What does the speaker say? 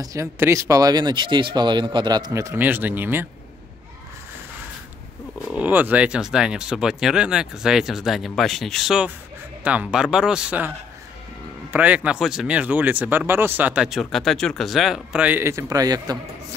3,5-4,5 квадратных метра между ними. Вот за этим зданием субботний рынок, за этим зданием башня часов, там Барбаросса. Проект находится между улицей Барбаросса и Ататюрка. Ататюрка за этим проектом.